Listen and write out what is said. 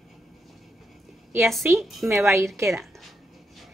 Y así me va a ir quedando.